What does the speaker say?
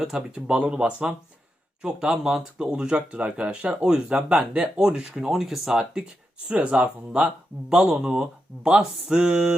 Tabii ki balonu basmam çok daha mantıklı olacaktır arkadaşlar. O yüzden ben de 13 gün 12 saatlik süre zarfında balonu bastım.